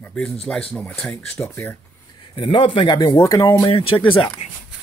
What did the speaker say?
My business license on my tank stuck there. And another thing I've been working on, man, check this out.